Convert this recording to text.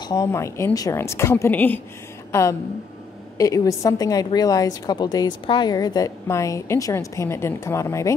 Call my insurance company. It was something I'd realized a couple days prior that my insurance payment didn't come out of my bank.